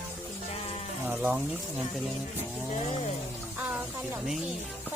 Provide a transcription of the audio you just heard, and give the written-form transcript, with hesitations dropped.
กินได้ ลองนี่มันเป็นยังไงอ๋อ เอาขนม อันนี้ จีบ.